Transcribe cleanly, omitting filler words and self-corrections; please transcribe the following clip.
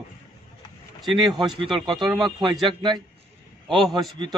Chini hospital kotorma khwlaijaknai. O hospital.